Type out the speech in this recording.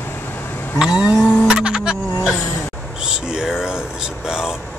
Sierra is about